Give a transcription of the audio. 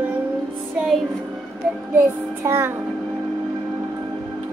And save this town.